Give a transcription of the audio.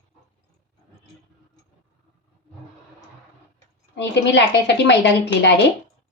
आणि इथे मी लाटायसाठी मैदा घेतलेला आहे.